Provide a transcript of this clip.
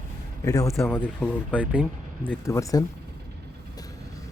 এটা হচ্ছে আমাদের ফ্লোর পাইপিং, দেখতে পাচ্ছেন।